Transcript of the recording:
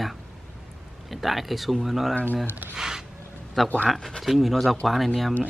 Hiện tại cây sung nó đang ra quả, chính vì nó ra quả này nên em.